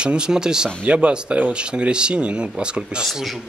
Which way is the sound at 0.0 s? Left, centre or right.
Centre.